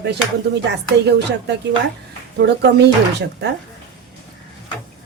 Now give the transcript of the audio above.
पेक्षा पण तुम्ही जास्तही घेऊ शकता किंवा थोडं कमीही घेऊ शकता.